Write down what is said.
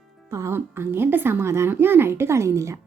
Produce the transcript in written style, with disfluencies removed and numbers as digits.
പാവം അങ്ങേരുടെ സമാധാനം ഞാനായിട്ട് കളയുന്നില്ല.